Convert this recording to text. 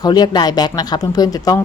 เขาเรียก dye black นะคะ เพื่อนๆจะต้อง